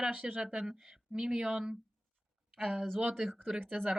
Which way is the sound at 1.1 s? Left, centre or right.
Centre.